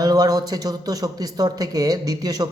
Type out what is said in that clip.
War হচ্ছে চতুর্থ শক্তি স্তর থেকে দ্বিতীয় শক্তি।